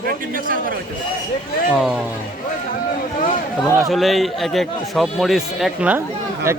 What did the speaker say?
ও, এবং আসলে এক এক সব মরিচ এক না, এক।